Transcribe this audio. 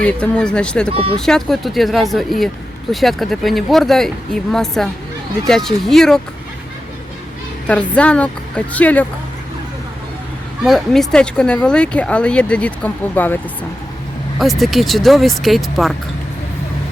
І тому знайшли таку площадку. Тут є зразу і площадка для пеніборда, і маса дитячих гірок, тарзанок, качельок. Містечко невелике, але є де діткам побавитися. Ось такий чудовий скейт-парк.